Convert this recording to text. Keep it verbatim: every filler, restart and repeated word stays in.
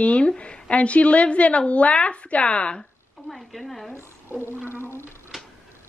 And she lives in Alaska. Oh my goodness. Wow.